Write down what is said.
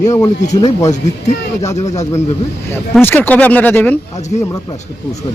নিয়মাবলী কিছু নেই, বয়স ভিত্তিক, যা যারা জাজমেন্ট দেবে। পুরস্কার কবে আপনারা দেবেন? আজকেই আমরা পুরস্কার।